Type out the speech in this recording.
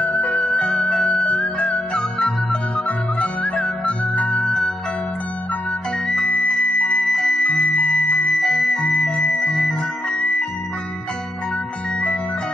(no speech)